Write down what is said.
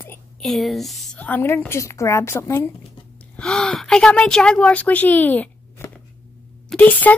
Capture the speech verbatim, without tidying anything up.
Is I'm gonna just grab something. I got my Jaguar squishy! They said